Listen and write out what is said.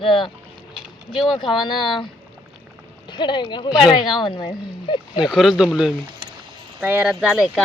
जेवण खावानं पडाय गावन. नाही, खरंच दमलोय मी. तयारच झालंय का?